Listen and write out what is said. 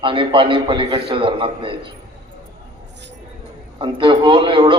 आणि पाणी पलीकडच्या धरणात न्यायचे. आणि ते होल एवढं.